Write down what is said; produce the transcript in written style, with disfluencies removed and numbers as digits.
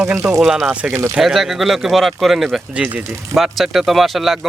কিন্তু উলান আছে কিন্তু। এই জায়গাগুলো কি ভরাট করে নেবে? জি জি জি। বাচ্চাটা তো মাশাআল্লাহ একদম।